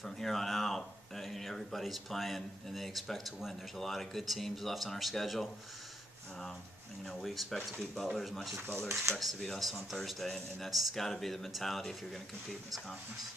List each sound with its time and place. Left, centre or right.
0.0 s speech: centre
7.1 s speech: centre
8.6 s speech: right
9.2 s speech: centre